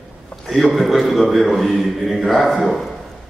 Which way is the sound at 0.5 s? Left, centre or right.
Centre.